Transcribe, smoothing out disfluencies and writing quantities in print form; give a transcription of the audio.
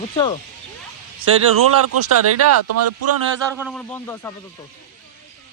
বুঝছো? সেইটা roller coaster, এটা তোমার পুরানো হয়ে যাওয়ার কারণে বন্ধ আছে আপাতত।